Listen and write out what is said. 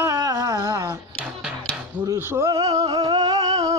పురుషో.